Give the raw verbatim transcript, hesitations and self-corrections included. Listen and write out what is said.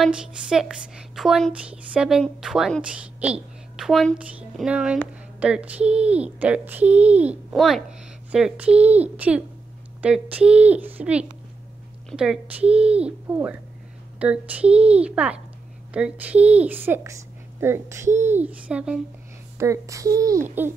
Twenty-six, twenty-seven, twenty-eight, twenty-nine, thirty, thirty-one, thirty-two, thirty-three, thirty-four, thirty-five, thirty-six, thirty-seven, thirty-eight.